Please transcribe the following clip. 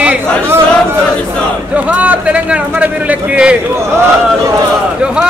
జోహార్ Telangana అమరవీరులకి జోహార్.